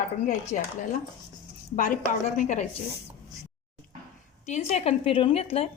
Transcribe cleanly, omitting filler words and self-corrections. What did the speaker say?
वाटून घ्यायची आपल्याला, बारीक पावडर नाही करायची. 3 सेकंद फिरवून घेतलं आहे.